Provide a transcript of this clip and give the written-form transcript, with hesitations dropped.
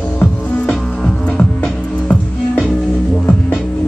(no speech)